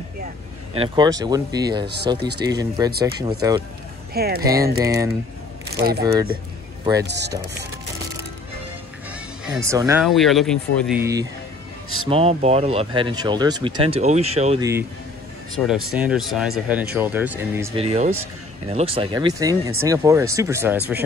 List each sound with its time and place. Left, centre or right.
0.7 s speech: centre
4.1 s speech: right
4.4 s speech: centre
5.8 s speech: right
6.8 s speech: centre
7.1 s speech: right
9.5 s speech: centre
12.1 s speech: right
15.5 s speech: centre
17.7 s speech: right